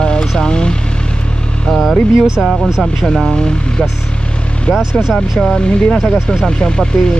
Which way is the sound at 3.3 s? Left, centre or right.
Centre.